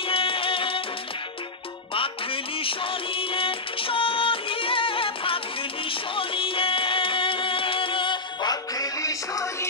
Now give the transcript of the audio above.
पाखली शोरिये शोरिये पाखली शोरिये पाखली शोरिये।